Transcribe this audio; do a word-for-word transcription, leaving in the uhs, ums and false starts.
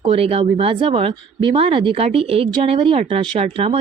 कोरेगाव भीमाजवळ भीमा नदीकाठी एक जानेवारी अठराशे अठरा.